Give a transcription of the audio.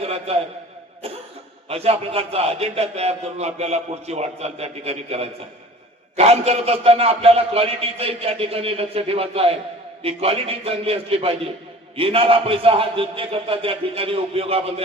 करायचा आहे. अशा प्रकारचा अजेंडा तयार करून आपल्याला पुढची वाटचाल त्या ठिकाणी करायचा आहे. काम करत असताना आपल्याला क्वालिटीचंही त्या ठिकाणी लक्ष ठेवायचं आहे. ती क्वालिटी चांगली असली पाहिजे. येणारा पैसा हा जनतेकरता त्या ठिकाणी उपयोगामध्ये.